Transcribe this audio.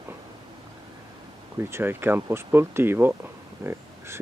Qui c'è il campo sportivo e si